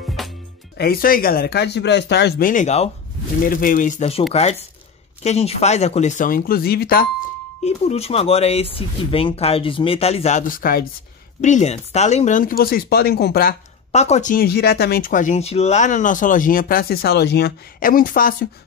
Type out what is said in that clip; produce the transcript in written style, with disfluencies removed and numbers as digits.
É isso aí, galera. Cards de Brawl Stars bem legal. Primeiro veio esse da Show Cards, que a gente faz a coleção, inclusive, tá? E por último agora esse que vem cards metalizados, cards brilhantes, tá? Lembrando que vocês podem comprar pacotinhos diretamente com a gente lá na nossa lojinha. Para acessar a lojinha é muito fácil.